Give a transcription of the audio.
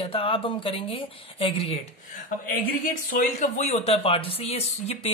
था, अब हम करेंगे एग्रीगेट। अब एग्रीगेट सॉइल का वही होता है पार्ट, जैसे ये।